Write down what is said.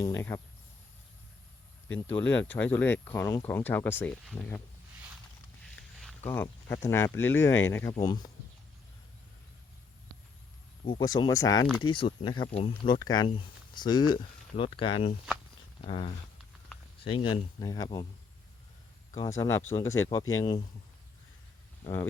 นะครับ เป็นตัวเลือก choice ตัวเลือกของชาวเกษตรนะครับ ก็พัฒนาไปเรื่อยๆนะครับผม ปลูกผสมผสานดีที่สุดนะครับผมลดการซื้อลดการ ใช้เงินนะครับผม ก็สำหรับสวนเกษตรพอเพียง